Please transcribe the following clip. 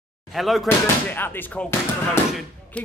Hello, Craig Burns here at this Cold Creek promotion. King.